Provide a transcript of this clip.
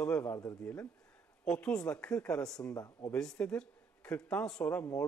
Vardır diyelim. 30 ile 40 arasında obezitedir. 40'tan sonra.